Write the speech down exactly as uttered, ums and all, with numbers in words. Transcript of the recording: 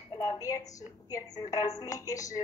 La veți și îl puteți transmite și.